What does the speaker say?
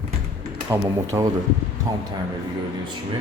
Hamam otağıdır. Tam təmirli gördüyünüz kimi.